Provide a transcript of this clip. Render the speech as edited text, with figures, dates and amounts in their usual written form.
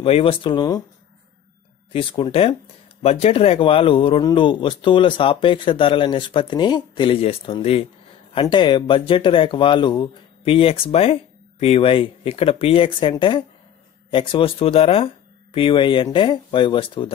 Why వస్తువులను తీసుకుంటే budget రేఖ వాలు రెండు వస్తువుల సాపేక్ష ధరల నిష్పత్తిని తెలియజేస్తుంది. అంటే బడ్జెట్ రేఖ వాలు px by py. ఇక్కడ పిఎక్స్ అంటే ఎక్స్ వస్తువు ధర, పివై అంటే వై వస్తువు ధర.